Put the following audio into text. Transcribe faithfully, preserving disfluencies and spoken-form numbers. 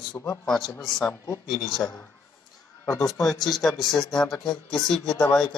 सुबह, पाँच M L शाम को पीनी चाहिए। और दोस्तों एक चीज़ का विशेष ध्यान रखें, किसी भी दवाई का।